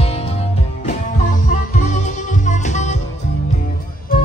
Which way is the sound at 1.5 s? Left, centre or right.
Left.